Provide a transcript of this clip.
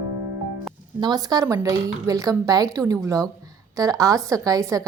नमस्कार मंडळी, welcome back to new vlog. तर आज सकाळी सकाळी.